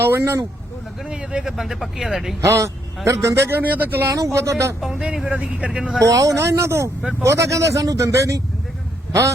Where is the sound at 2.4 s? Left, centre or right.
Right.